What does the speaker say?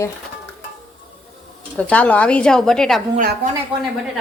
તો ચાલો આવી જાઓ બટેટા ભૂંગળા. કોને કોને બટેટા?